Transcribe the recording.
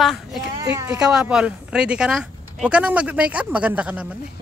Ikaw, Apple, ready ka na? Huwag ka nang mag-makeup, maganda ka naman eh.